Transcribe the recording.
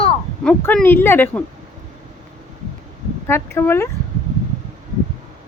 মুখখন নিদিলা দেখোন ভাত খাবলৈ।